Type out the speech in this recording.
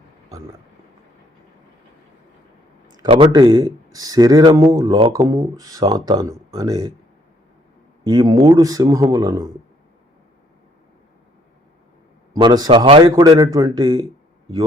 అన్నారు. కాబట్టి శరీరము, లోకము, సాతాను అనే ఈ మూడు సింహములను మన సహాయకుడైనటువంటి.